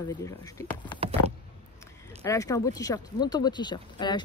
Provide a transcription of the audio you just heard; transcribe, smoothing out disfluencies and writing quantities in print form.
Avait déjà acheté. Elle a acheté un beau t-shirt. Monte ton beau t-shirt. Elle a